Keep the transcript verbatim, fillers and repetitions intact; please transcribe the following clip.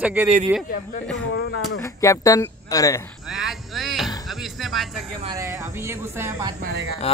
छक्के दे दिए कैप्टन। अरे आज अभी इसने पांच छक्के मारे हैं, अभी ये गुस्से में पांच मारेगा।